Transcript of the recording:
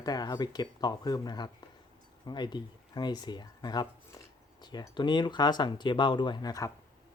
แต่เอาไปเก็บต่อเพิ่มนะครับ ทั้งไอดีทั้งไอเสียนะครับ เจียตัวนี้ลูกค้าสั่งเจียเบ้าด้วยนะครับ